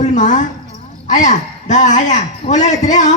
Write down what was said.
சொல்லுமா? ஆயா. ஆயா. உலகத்திலே.